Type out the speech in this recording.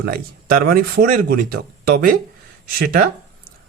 নাই, তার মানে ফোরের গুণিতক, তবে সেটা।